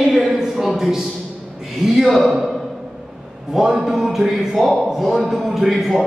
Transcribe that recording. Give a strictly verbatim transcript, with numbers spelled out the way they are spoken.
Value from this here, one two three four, one two three four.